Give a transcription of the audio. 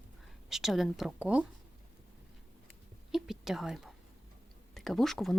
Ще один прокол і підтягаємо. Таке вушко воно.